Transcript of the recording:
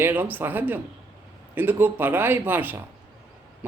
చేయడం సహజం. ఎందుకు? పరాయి భాష.